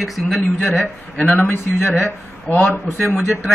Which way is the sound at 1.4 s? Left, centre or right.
Left.